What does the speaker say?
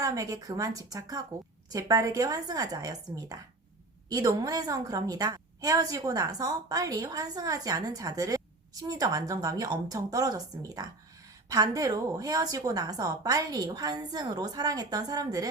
사람에게 그만 집착하고 재빠르게 환승하자였습니다. 이 논문에선 그럽니다. 헤어지고 나서 빨리 환승하지 않은 자들은 심리적 안정감이 엄청 떨어졌습니다. 반대로 헤어지고 나서 빨리 환승으로 사랑했던 사람들은